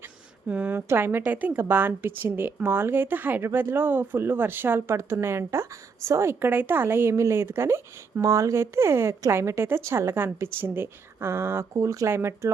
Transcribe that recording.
Climate అయితే ఇంకా బాగా అనిపించింది. మామూలుగా అయితే హైదరాబాద్లో ఫుల్ వర్షాలు పడుతున్నాయంట. సో ఇక్కడైతే అలా ఏమీ లేదు, కానీ మామూలుగా అయితే క్లైమేట్ అయితే చల్లగా అనిపించింది. కూల్ క్లైమేట్లో.